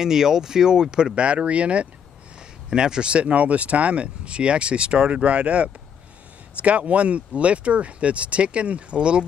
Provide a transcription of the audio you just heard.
The old fuel, we put a battery in it, and after sitting all this time, she actually started right up. It's got one lifter that's ticking a little.